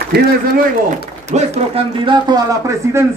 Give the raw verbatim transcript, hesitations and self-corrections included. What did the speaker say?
Y desde luego, nuestro candidato a la presidencia.